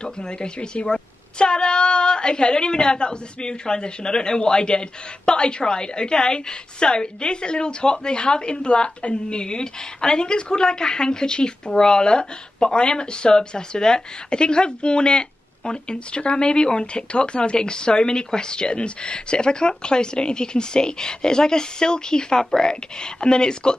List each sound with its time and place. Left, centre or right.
0.0 s a woman's voice: left